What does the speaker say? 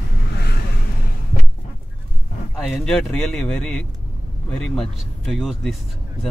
I enjoyed really very, very much to use this.